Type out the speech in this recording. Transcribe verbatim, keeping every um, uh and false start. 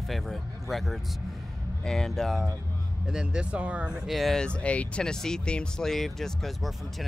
Favorite records. And, uh, and then this arm is a Tennessee themed sleeve, just 'cause we're from Tennessee.